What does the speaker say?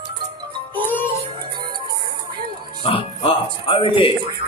Awe.